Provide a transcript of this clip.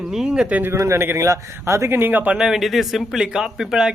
நீங்க தெரிஞ்சுக்கணும்னு நினைக்கிறீங்களா? அதுக்கு நீங்க பண்ண வேண்டியது சிம்பிளி காப்பி.